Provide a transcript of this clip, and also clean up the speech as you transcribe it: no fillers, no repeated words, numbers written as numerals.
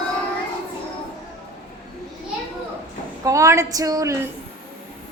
કોણ છું?